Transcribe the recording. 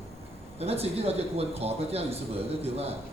ดังนั้นสิ่งที่เราจะควรขอพระเจ้าอยู่เสมอก็คือว่า